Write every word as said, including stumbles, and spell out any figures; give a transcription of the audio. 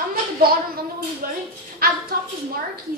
I'm at the bottom. I'm the one who's running. At the top is Mark. He's